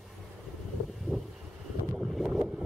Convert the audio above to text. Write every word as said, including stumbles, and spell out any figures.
(no speech)